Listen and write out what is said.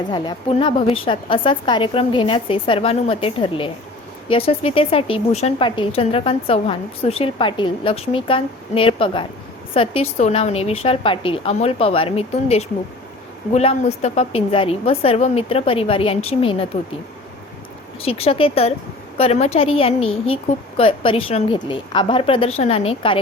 झाल्या. पुन्हा भविष्यात असाच कार्यक्रम घेण्याचे सर्वानुमते ठरले आहे. यशस्वीतेसाठी भूषण पाटील, चंद्रकांत चव्हाण, सुशील पाटील, लक्ष्मीकांत नेरपगार, सतीश सोनावणे, विशाल पाटील, अमोल पवार, मिथुन देशमुख, गुलाम मुस्तफा पिंजारी व सर्व मित्रपरिवार यांची मेहनत होती. शिक्षकेतर कर्मचारी यांनी ही खूप परिश्रम घेतले. आभार प्रदर्शनाने.